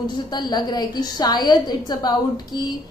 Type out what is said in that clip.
मुझे जितना लग रहा है कि शायद it's about कि।